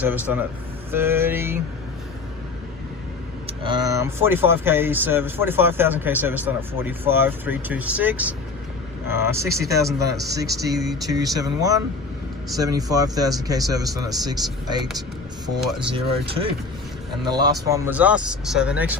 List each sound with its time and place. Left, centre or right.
0.0 s a man's voice: centre
3.6 s a man's voice: centre
15.9 s speech: centre